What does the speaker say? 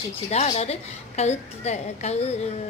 வச்சு தான், அதாவது கழுத்தில்.